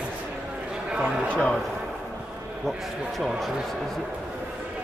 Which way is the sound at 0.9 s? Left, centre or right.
Centre.